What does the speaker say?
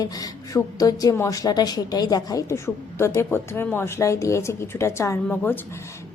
শুক্তোর যে মশলাটা সেটাই দেখাই। তো শুক্তোতে প্রথমে মশলায় দিয়েছে কিছুটা চারমগজ,